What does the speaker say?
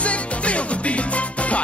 Feel the beat.